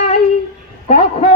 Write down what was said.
কখন।